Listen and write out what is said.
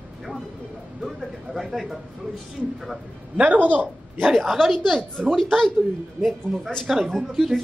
大和プロがどれだけ上がりたいかって、その一心にかかってる。なるほど。やはり上がりたい、積もりたいというね、この力、欲求です。